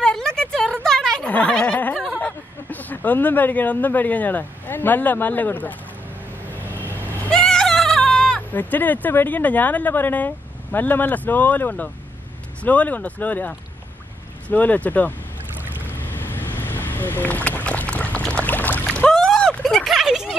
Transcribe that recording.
വിരലൊക്കെ ചെറുതാണ്. ഒന്നും പേടിക്കണ്ട, ഒന്നും പേടിക്കണ്ട. ഞങ്ങളെ മല്ല മല്ല കൊടുത്തു. വെച്ചടി വെച്ച പേടിക്കണ്ട, ഞാനല്ല പറയണേ. മല്ല മല്ല സ്ലോല് കൊണ്ടോ, സ്ലോല് കൊണ്ടോ, സ്ലോല്. ആ സ്ലോല് വെച്ചിട്ടോ.